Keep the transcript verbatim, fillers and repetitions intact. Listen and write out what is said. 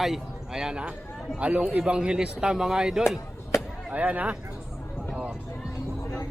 Ay, ayan ha. Along Evangelista mga idol. Ayan ha. Oh.